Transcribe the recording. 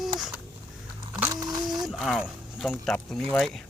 อ้าวต้องจับตรงนี้ไว้